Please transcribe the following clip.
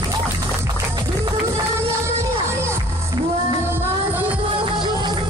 Beri tepuk tangan yang meriah buat mahasiswa.